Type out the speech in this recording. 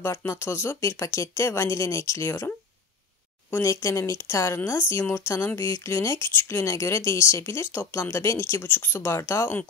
Kabartma tozu, bir pakette vanilin ekliyorum. Un ekleme miktarınız yumurtanın büyüklüğüne küçüklüğüne göre değişebilir. Toplamda ben 2,5 su bardağı un